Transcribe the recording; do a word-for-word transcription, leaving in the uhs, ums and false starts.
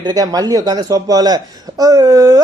இருக்க மல்லி உட்காந்து சோப்பால.